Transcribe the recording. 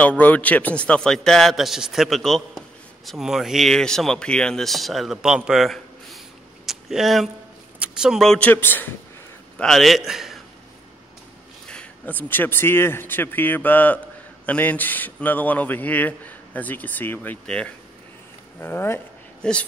Road chips and stuff like that. That's just typical. Some more here, some up here on this side of the bumper. Yeah, some road chips. About it. Got some chips here, chip here about an inch, another one over here, as you can see right there. All right, this